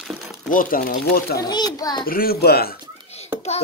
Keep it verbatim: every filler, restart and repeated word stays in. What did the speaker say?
Вот она, вот она. Рыба. Рыба.